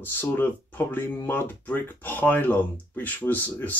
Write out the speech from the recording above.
sort of probably mud brick pylon, which was